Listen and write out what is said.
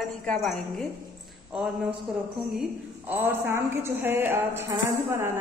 नहीं कब आएंगे, और मैं उसको रखूँगी। और शाम के जो है खाना भी बनाना।